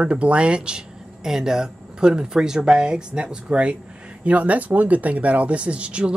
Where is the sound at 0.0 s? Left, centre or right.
Centre.